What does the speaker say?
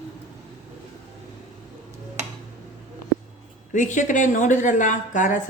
ವೀಕ್ಷಕರೇ, ನೋಡಿದ್ರಲ್ಲ ಖಾರ.